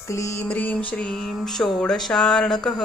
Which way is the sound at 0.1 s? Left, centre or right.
Left.